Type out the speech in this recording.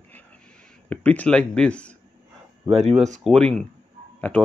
A pitch like this, where you are scoring at